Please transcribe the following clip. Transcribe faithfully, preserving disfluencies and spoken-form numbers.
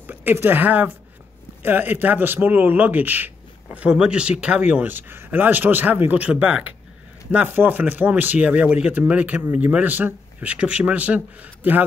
If they have, uh, if they have the small little luggage for emergency carry-ons, a lot of stores have them. You go to the back, not far from the pharmacy area where you get the medic, your medicine, prescription medicine. They have.